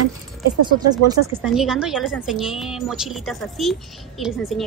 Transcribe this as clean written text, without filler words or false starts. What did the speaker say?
Estas otras bolsas que están llegando, ya les enseñé mochilitas así y les enseñé.